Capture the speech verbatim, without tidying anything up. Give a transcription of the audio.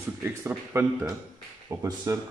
Soek ekstra punte op 'n sirkel.